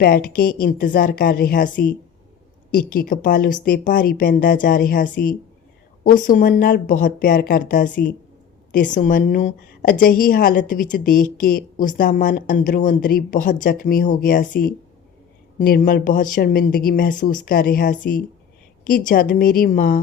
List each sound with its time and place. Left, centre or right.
0.0 s a woman's voice: left